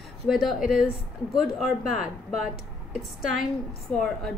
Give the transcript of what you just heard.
Whether it is good or bad, but it's time for a